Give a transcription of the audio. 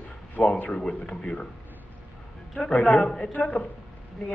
flown through with the computer. Right here? It took the